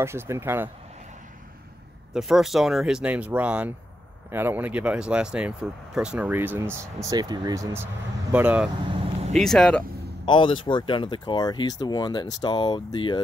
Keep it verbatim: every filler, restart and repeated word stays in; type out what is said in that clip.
It's been kind of, the first owner, his name's Ron, and I don't want to give out his last name for personal reasons and safety reasons, but uh, he's had all this work done to the car. He's the one that installed the uh,